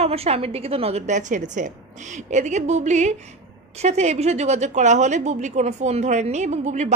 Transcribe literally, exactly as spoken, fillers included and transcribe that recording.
আমার স্বামীর দিকে তো নজর দেওয়া ছেড়েছে। এদিকে বুবলির সাথে এ বিষয়ে যোগাযোগ করা হলে বুবলি কোনো ফোন ধরেননি এবং বুবলির।